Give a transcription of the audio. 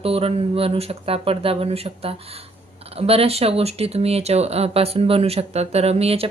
तोरण बनवू शकता, पडदा बनवू शकता, बऱ्याचशा गोष्टी तुम्ही याच्यापासून बनवू शकता. तर मी याच्या.